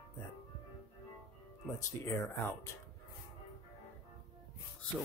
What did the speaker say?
that lets the air out. So